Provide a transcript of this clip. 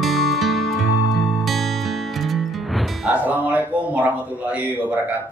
Assalamualaikum warahmatullahi wabarakatuh.